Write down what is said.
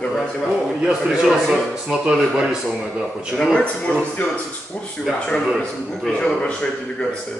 Ну, я встречался с Натальей Борисовной, да, почему? Давайте можно сделать экскурсию. Да. Вчера на СМГУ приезжала большая делегация.